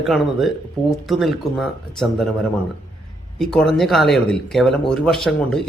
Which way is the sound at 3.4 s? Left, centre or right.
Centre.